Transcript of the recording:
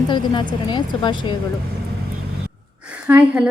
ದಿನಾಚರಣೆಯ ಶುಭಾಶಯಗಳು. Hi, hello.